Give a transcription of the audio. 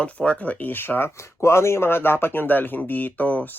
For Croatia, kung ano yung mga dapat nyong dalhin dito.